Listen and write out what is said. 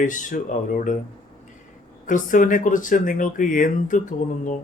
യേശു അവരോട്, ക്രിസ്തുവിനെക്കുറിച്ച് നിങ്ങൾക്ക് എന്ത് തോന്നുന്നു?